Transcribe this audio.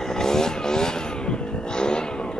(no speech)